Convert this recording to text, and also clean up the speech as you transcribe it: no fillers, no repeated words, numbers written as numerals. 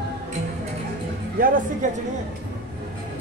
यार रस्सी खींचनी है।